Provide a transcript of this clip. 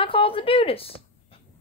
I call the Dudas.